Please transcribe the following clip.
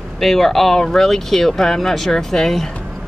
They were all really cute, but I'm not sure if they